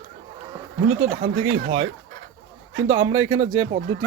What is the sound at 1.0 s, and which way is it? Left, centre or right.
Speech, right.